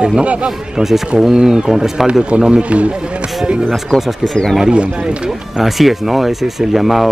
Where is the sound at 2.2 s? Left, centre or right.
Right.